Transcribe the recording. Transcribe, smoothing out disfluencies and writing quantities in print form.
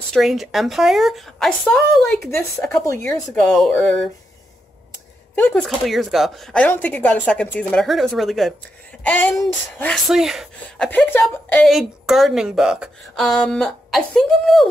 Strange Empire. I saw like this a couple years ago, or I feel like it was a couple years ago. I don't think it got a second season, but I heard it was really good. And lastly, I picked up a gardening book. I think I'm gonna